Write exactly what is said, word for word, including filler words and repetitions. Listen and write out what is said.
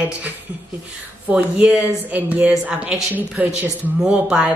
For years and years. I've actually purchased more Bibles.